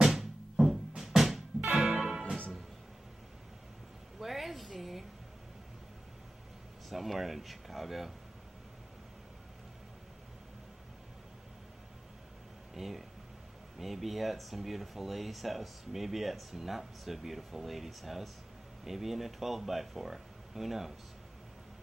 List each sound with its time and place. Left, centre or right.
0.0 s music: centre
1.7 s music: right
2.0 s music: right
4.2 s a sound: centre
6.9 s speech: centre
12.7 s speech: centre